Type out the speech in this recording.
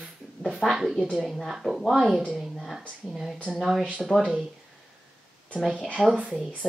The fact that you're doing that, but why you're doing that, you know, to nourish the body, to make it healthy. So.